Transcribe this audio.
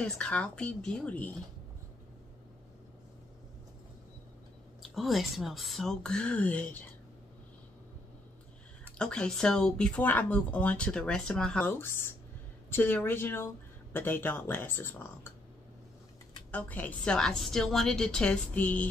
It's Coffee Beauty. Oh, that smells so good. Okay, so before I move on to the rest of my house to the original, but they don't last as long. Okay, so I still wanted to test the